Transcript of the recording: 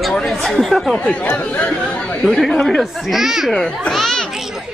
Oh my God. You look like you're having a seizure.